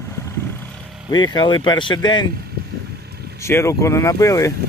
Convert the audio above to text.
Виїхали перший день, ще руку не набили.